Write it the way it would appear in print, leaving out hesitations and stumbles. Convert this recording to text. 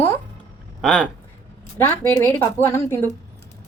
ఆ. రా, వేడి వేడి పప్పు అన్నం తిందు.